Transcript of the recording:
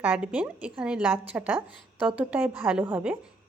কাটবেন এখানে লাচ্ছাটা ততটাই ভালো হবে।